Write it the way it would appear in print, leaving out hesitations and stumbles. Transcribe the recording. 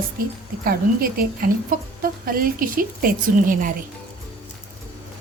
ती काढून घेते आणि फक्त हलकीशी टेचून घेणार आहे.